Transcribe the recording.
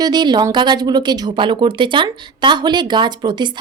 যদি লঙ্কা গাছগুলোকে ঝোপালো করতে চান তাহলে গাছ প্রতিস্থাপন।